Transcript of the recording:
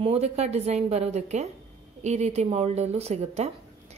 Modak design ಬರೋದಕ್ಕೆ ಈ ರೀತಿ ಮೌಲ್ಡಲ್ಲೂ ಸಿಗುತ್ತೆ.